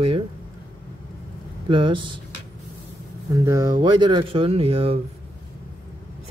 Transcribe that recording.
Plus, on the y direction, we have